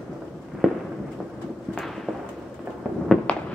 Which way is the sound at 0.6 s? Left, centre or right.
Centre.